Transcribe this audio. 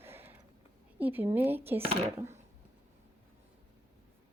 İpimi kesiyorum.